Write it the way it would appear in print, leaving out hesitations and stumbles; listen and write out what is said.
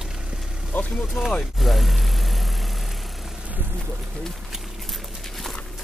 Ask him what time. Then. You've got the key.